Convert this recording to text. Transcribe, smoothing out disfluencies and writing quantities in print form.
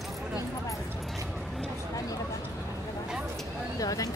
วิ่งเข้าไป ด้านนี้ได้ปะ เดี๋ยวฉัน